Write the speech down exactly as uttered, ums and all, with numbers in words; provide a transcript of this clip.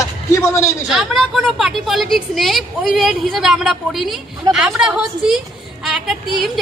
কি বলবেন এই বিষয়ে? আমরা কোনো পার্টি পলিটিক্স নেই, ওই রেড হিসেবে আমরা পড়িনি। আমরা হচ্ছি একটা টিম।